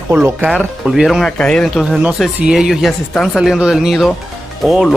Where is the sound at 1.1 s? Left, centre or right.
Centre.